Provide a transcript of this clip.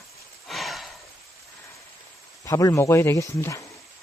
밥을 먹어야 되겠습니다.